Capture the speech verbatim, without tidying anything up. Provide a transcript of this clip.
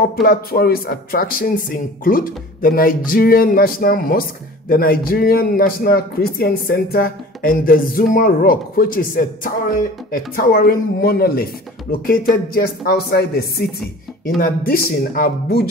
Popular tourist attractions include the Nigerian National Mosque, the Nigerian National Christian Center, and the Zuma Rock, which is a towering, a towering monolith located just outside the city. In addition, Abuja.